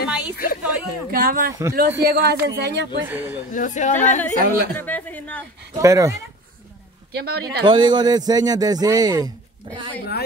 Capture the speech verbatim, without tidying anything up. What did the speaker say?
Cama, los ciegos hacen señas, pues. Los ciegos hacen señas. Pero. ¿Quién va ahorita? Código de señas de sí.